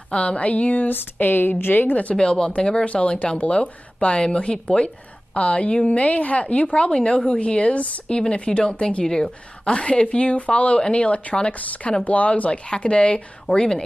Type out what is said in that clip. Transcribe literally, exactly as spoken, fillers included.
Um, I used a jig that's available on Thingiverse, I'll link down below, by Mohit Bhoite. Uh, you may have, you probably know who he is, even if you don't think you do. Uh, if you follow any electronics kind of blogs like Hackaday or even